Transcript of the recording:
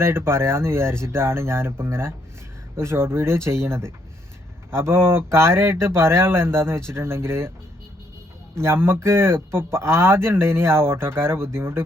ആയിട്ട് പറയാമെന്ന് വിചാരിച്ചിട്ടാണ് ഞാനിപ്പോൾ ഇങ്ങനെ ഒരു ഷോർട്ട് വീഡിയോ ചെയ്യണത്. അപ്പോൾ കാര്യമായിട്ട് പറയാനുള്ളത് എന്താണെന്ന് വെച്ചിട്ടുണ്ടെങ്കിൽ, ഞമ്മക്ക് ഇപ്പോൾ ആദ്യം ഉണ്ടായിനി ആ ഓട്ടോക്കാരെ ബുദ്ധിമുട്ട്.